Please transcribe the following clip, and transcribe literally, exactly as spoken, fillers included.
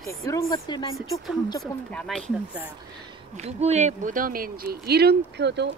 이런 것들만 조금 조금 남아 있었어요. 누구의 무덤인지 이름표도.